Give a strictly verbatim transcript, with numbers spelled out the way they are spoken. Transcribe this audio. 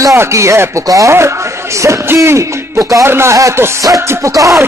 अल्लाह की है पुकार सच्ची, पुकारना है तो सच पुकार।